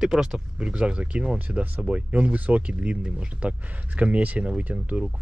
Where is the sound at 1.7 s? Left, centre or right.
Right.